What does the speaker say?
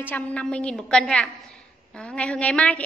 250.000 một cân thôi ạ. Đó, ngày mai thì.